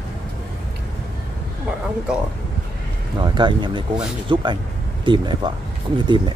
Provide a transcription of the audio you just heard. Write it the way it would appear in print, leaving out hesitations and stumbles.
Mà không có. Rồi các anh em nên cố gắng để giúp anh tìm lại vợ cũng như tìm lại.